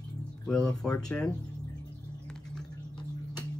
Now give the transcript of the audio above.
Wheel of Fortune.